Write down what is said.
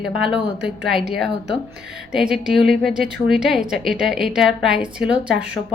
ভালো হতো, একটু আইডিয়া হতো। তো এই যে টিউলিপের যে ছুরিটা, এটার প্রাইস ছিল 450।